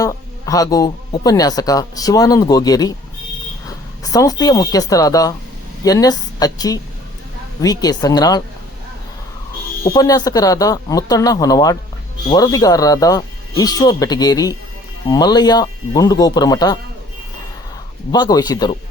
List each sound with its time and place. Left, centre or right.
0.0 s speech: centre
9.8 s speech: centre
18.1 s speech: centre